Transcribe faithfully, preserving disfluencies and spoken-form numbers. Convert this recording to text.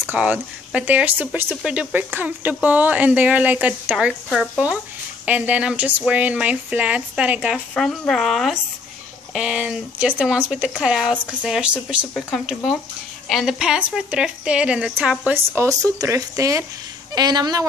Called, but they are super super duper comfortable, and they are like a dark purple. And then I'm just wearing my flats that I got from Ross, and just the ones with the cutouts because they are super super comfortable. And the pants were thrifted, and the top was also thrifted. And I'm not